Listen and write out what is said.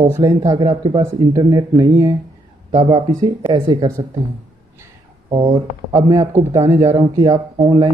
Offline था, अगर आपके पास इंटरनेट नहीं है तब आप इसे ऐसे कर सकते हैं। और अब मैं आपको बताने जा रहा हूँ कि आप ऑनलाइन।